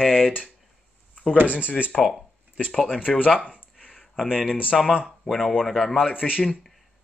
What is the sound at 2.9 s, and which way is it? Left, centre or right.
Speech, left.